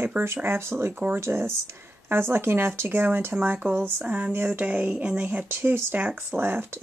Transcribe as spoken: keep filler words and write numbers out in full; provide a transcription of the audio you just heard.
Papers are absolutely gorgeous. I was lucky enough to go into Michael's um, the other day and they had two stacks left.